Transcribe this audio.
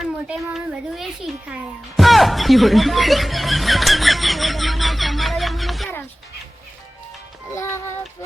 મોટે મમ્મી બધું વેચી ખાય. અમારો જમાનો ક્યારે આવશે? અલા.